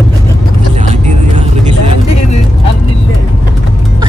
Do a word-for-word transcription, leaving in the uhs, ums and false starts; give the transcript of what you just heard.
Land ചെയ്ത് ഞാൻ അറിഞ്ഞില്ല. അറിഞ്ഞില്ലേ?